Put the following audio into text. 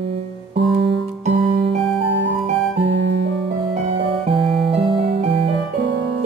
(no speech)